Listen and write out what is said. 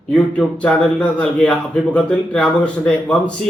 YouTube ചാനലിന് നൽകിയ അഭിമുഖത്തിൽ രാമകൃഷ്ണന്റെ വംശീയ